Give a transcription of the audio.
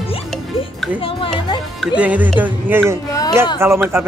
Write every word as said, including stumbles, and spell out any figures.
Yang mana? Itu yang itu itu enggak enggak. Enggak, kalau make up.